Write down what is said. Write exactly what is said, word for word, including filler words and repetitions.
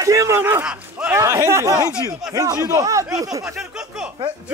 Aqui, mano! Ah, rendido, rendido, rendido. Eu tô fazendo cocô.